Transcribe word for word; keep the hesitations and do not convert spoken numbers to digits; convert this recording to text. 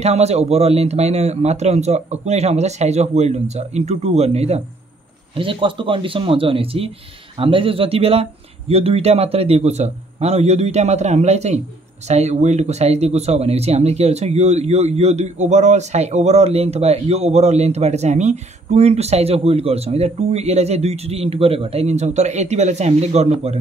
ठाउँमा चाहिँ ओभरअल लेन्थमा नै मात्र हुन्छ, कुनै ठाउँमा चाहिँ size of weld हुन्छ, इन्टु टू गर्ने है त। यो चाहिँ कस्तो कन्डिसनमा हुन्छ भनेपछि हामीलाई चाहिँ जति बेला यो दुईवटा मात्रै दिएको छ, मानौ यो दुईवटा मात्र हामीलाई चाहिँ साइज वेल्डको साइज दिएको छ भनेपछि हामीले के गर्छौँ, यो यो यो दुई ओभरअल साइ ओभरअल लेन्थबाट यो ओभरअल लेन्थबाट चाहिँ हामी two into size of weld गर्छौँ है त। टू यसलाई चाहिँ दुईचोटि इन्टु गरेर घटाइदिन्छौँ, तर यति बेला चाहिँ हामीले गर्नु परेन।